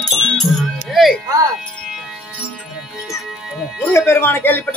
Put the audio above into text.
முருகப்பெருமான கேள்விப்பட்ட.